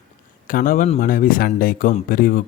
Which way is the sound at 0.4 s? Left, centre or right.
Left.